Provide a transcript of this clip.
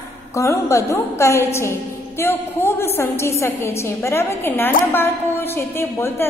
ઘણું બધું કહે છે. તેઓ ખૂબ સમજી શકે છે, બરાબર? કે નાના બાળકો છે તે બોલતા.